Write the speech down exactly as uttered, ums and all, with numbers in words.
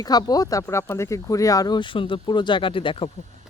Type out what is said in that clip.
খাবো, তারপর আপনাদেরকে ঘুরে আরও সুন্দর পুরো জায়গাটি দেখাবো।